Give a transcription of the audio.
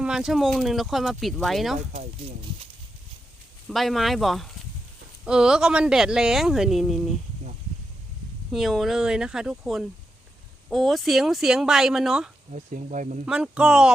ประมาณชั่วโมงหนึ่งแล้วค่อยมาปิดไว้เนาะ ใบไผ่เหี่ยว ใบไม้บ่เออ ก็มันแดดแรงเหรอนี่นี่นี่ เนาะ เหี่ยวเลยนะคะ ทุกคน โอ้เสียงใบมันเนาะ แล้วเสียงใบมัน มันกรอบ